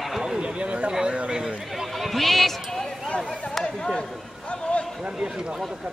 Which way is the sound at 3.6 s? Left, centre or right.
Centre.